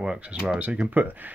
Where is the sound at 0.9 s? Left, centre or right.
Right.